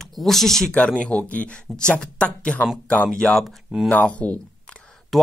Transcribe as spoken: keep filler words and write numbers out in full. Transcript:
कोशिश ही करनी होगी जब तक कि हम कामयाब ना हो। तो।